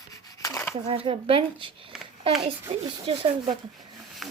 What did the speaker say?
Bakın arkadaşlar, ben hiç istiyorsanız bakın.